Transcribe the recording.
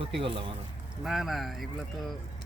ক্ষতি করলাম আরো। না না, এগুলো তো।